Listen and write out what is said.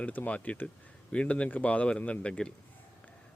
എടുത്ത് മാറ്റിയിട്ട് വീണ്ടും നിങ്ങൾക്ക് ബാധ വരുന്നുണ്ടെങ്കിൽ.